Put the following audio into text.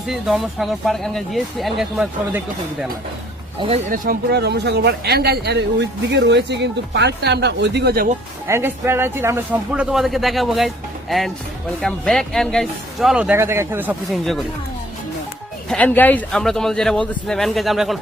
Dharmasagar park. And guys দিয়েছি। And guys, তোমরা সবাই দেখতে পাচ্ছ না। এন্ড গাইস, এটা সম্পূর্ণ ধর্মসাগর park. And guys, এর ওই দিকে রয়েছে কিন্তু পার্কটা, আমরা ওইদিকে যাবো। And guys, paradise আমরা সম্পূর্ণ তোমাদেরকে দেখাবো guys. And welcome back. And guys, চলো দেখা যাক, একসাথে সবকিছু এনজয় করি। এন্ড গাইজ, আমরা তোমাদের যেটা বলতেছিলাম, এন্ড গাইজ, আমরা এখন